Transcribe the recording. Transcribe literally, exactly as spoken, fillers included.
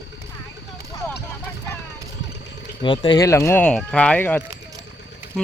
เหลือแต่เฮ็ดละโง่ขายก็